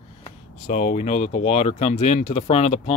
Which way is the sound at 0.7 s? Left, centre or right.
Left.